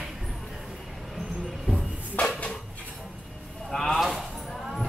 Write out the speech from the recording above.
Stop.